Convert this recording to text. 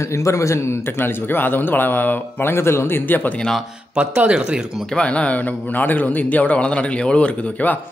Information technology, ஓகேவா? அதை வந்து வழங்குறதுல வந்து இந்தியா பார்த்தீங்கன்னா 10வது இடத்துல இருக்கும், ஓகேவா? ஏன்னா நம்ம நாடுகள் வந்து இந்தியாவோட வளர்ந்த நாடுகள் எவ்வளோ இருக்குது, ஓகேவா?